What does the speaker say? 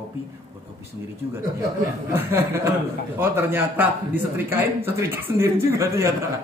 Kopi, buat kopi sendiri juga ternyata. Oh ternyata disetrikain, setrika sendiri juga ternyata.